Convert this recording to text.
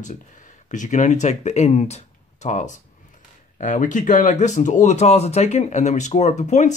Because you can only take the end tiles. We keep going like this until all the tiles are taken, and then we score up the points.